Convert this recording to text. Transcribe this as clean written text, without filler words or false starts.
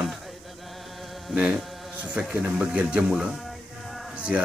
Ne su fekkee ne mbëggeel jëmm la.